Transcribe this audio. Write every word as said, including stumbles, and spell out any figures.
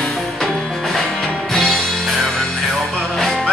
Heaven help us.